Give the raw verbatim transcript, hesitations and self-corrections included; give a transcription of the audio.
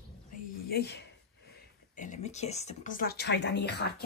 Ay, ay. Elimi kestim kızlar çaydan yıkarken.